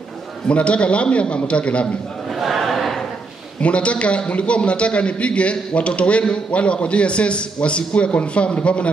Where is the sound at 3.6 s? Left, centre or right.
Left.